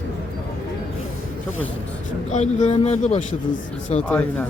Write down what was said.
Çok özledim. Aynı dönemlerde başladınız sanat hayatına. Aynen.